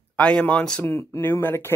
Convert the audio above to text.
I am on some new medication.